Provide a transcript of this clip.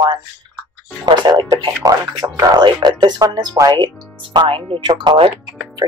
Of course, I like the pink one because I'm girly, but this one is white. It's fine, neutral color for